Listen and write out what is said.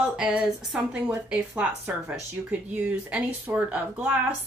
As something with a flat surface. You could use any sort of glass.